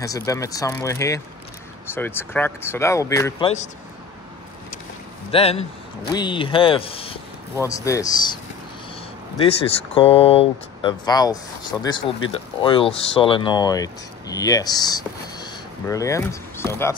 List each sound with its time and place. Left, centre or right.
0.0 s speech: centre
5.3 s speech: centre
9.9 s speech: centre